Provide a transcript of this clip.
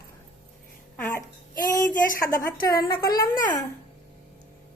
আর এই যে সাদা ভাতটা রান্না করলাম না।